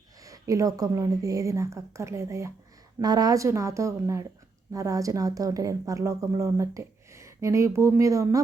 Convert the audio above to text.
ఈ లోకంలోనిది ఏది నాకు అక్కర్లేదయ్యా. నా రాజు నాతో ఉన్నాడు. నా రాజు నాతో ఉంటే నేను పరలోకంలో ఉన్నట్టే. నేను ఈ భూమి మీద ఉన్న.